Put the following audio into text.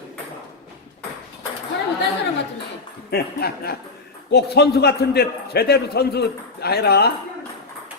사람이 딴 사람 같으네. 꼭 선수 같은데 제대로 선수 해라.